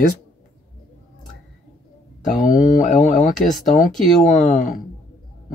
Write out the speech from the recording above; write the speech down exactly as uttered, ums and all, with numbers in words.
Então é, é uma questão que uma,